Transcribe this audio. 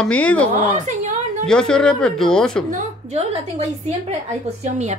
Amigo. No, señor, no. Yo soy respetuoso. No, yo la tengo ahí siempre a disposición mía.